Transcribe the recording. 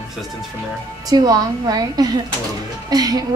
Assistance from there. Too long, right? A little bit.